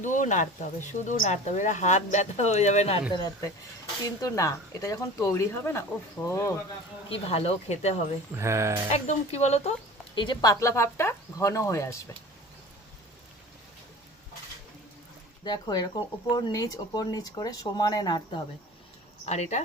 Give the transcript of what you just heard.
শুধু নাড়তে হবে, শুধু নাড়তে হবে, এরা হাত ব্যথা হয়ে যাবে নাড়তে নাড়তে, কিন্তু না, এটা যখন তৈরি হবে না, ওফো কি ভালো খেতে হবে। হ্যাঁ, একদম কি বলতো, এই যে পাতলা ভাবটা ঘন হয়ে আসবে। দেখো এরকম উপর নিচ উপর নিচ করে সমানে নাড়তে হবে, আর এটা।